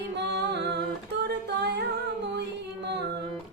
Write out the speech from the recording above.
মা, তোর দয়াময়ী মা।